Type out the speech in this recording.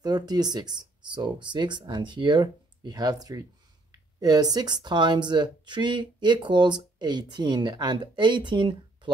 36. So 6, and here we have 3. 6 times 3 equals 18, and 18